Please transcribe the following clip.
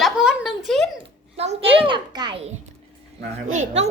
ละพลหนึ่งชิ้น ต้องแก้กับไก่ มาให้แม่ นี่ต้อง